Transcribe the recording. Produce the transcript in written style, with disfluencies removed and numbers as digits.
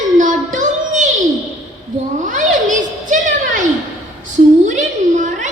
നടുങ്ങി, വായു നിശ്ചലമായി, സൂര്യൻ.